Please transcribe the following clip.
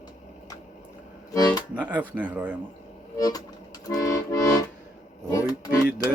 На F не граємо. Ой, піде.